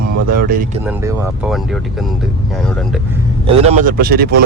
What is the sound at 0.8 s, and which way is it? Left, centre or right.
Speech, centre.